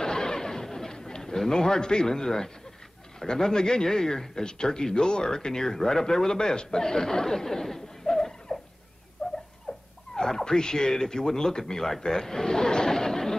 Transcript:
No hard feelings. I got nothing against you. You're, as turkeys go, I reckon you're right up there with the best. But I'd appreciate it if you wouldn't look at me like that.